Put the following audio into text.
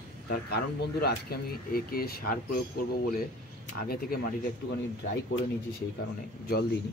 তার কারণ বন্ধুরা, আজকে আমি একে সার প্রয়োগ করব বলে আগে থেকে মাটিটা একটুখানি ড্রাই করে নিয়েছি, সেই কারণে জল দিইনি।